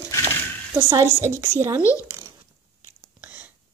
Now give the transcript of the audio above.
Do sali z eliksirami?